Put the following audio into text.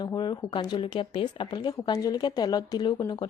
নহৰু আৰু শুকান জলকীয়া পেষ্ট। আপোনালোকে শুকান জলকীয়া তেলত দিলেও কোনো কথা।